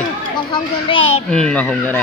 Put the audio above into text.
Màu hồng cho đẹp. Ừ, màu hồng cho đẹp.